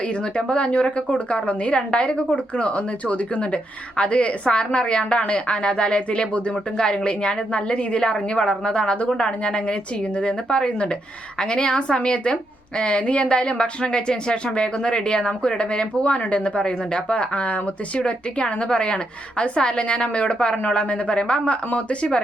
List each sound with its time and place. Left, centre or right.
0.0 s a woman's voice: left
6.7 s a woman's voice: left